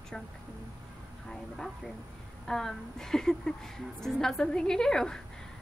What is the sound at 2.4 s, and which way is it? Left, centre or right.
A woman's voice, centre.